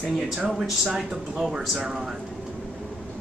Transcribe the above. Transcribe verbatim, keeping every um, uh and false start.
Can you tell which side the blowers are on?